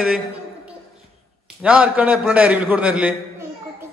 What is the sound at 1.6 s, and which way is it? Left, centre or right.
A man's voice, centre.